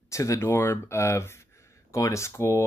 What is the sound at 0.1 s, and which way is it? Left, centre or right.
Speech, left.